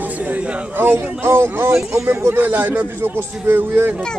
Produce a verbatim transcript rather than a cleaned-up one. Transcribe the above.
On, on, on, on même côté là, dans vision konstwi peyi, oui.